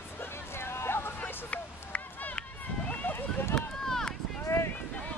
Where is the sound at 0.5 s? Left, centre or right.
Left.